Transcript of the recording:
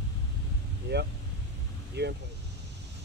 Yep. You're in place.